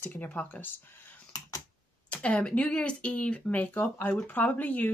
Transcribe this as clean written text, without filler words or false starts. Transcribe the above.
Stick in your pocket. New Year's Eve makeup, I would probably use.